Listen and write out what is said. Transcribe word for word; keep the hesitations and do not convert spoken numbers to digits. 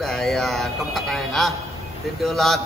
Đề công tắc đèn á, thì đưa lên.